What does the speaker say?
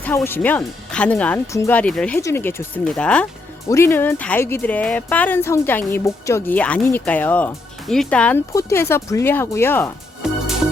사오시면 가능한 분갈이를 해주는 게 좋습니다. 우리는 다육이들의 빠른 성장이 목적이 아니니까요. 일단 포트에서 분리하고요.